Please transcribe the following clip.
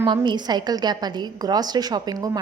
Mummy cycle ಗ್ಯಾಪಲ್ಲಿ grocery shopping.